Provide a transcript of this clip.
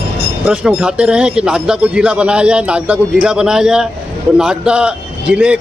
प्रश्न उठाते रहे कि नागदा को जिला बनाया जाए, नागदा को जिला बनाया जाए। तो नागदा जिले